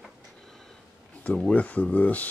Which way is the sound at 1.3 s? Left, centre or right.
Centre.